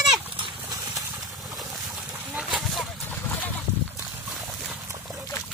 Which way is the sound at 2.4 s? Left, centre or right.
Centre.